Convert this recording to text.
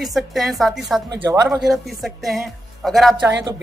Piece सकते हैं, साथ ही साथ में ज्वार वगैरह पीस सकते हैं। अगर आप चाहें तो।